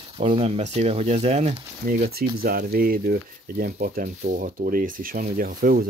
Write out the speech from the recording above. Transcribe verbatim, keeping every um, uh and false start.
Arról nem beszélve, hogy ezen még a cipzár védő egy ilyen patentolható rész is van, ugye ha felhúzod.